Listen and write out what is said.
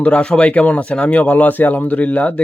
বন্ধুরা সবাই কেমন আছেন? আমিও ভালো আছি আলহামদুলিল্লাহ।